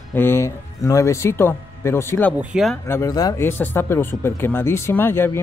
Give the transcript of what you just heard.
Nuevecito, pero sí la bujía, la verdad, esa está pero súper quemadísima, ya bien.